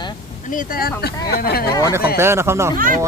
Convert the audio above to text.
อันนี้แต่ โอ้ นี่ของแต๊นะครับเนาะ โอ้